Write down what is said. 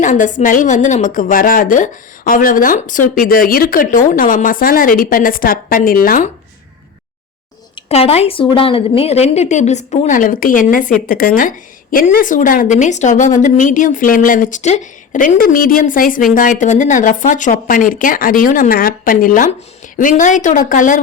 அந்த ஸ்மெல் வந்து நமக்கு வராது. அவ்வளவுதான். ஸோ இப்போ இது இருக்கட்டும், நம்ம மசாலா ரெடி பண்ண ஸ்டார்ட் பண்ணிடலாம். கடாய் சூடானதுமே 2 டேபிள் ஸ்பூன் அளவுக்கு எண்ணெய் சேர்த்துக்கோங்க. எண்ணெய் சூடானதுமே ஸ்டவ்வை வந்து மீடியம் ஃப்ளேமில் வச்சுட்டு 2 மீடியம் சைஸ் வெங்காயத்தை வந்து நான் ரஃபாக சாப் பண்ணியிருக்கேன். அதையும் நம்ம ஆட் பண்ணிடலாம். வெங்காயத்தோட கலர்